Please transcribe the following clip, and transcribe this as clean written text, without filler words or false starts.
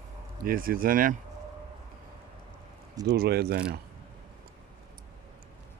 Jest jedzenie. Dużo jedzenia.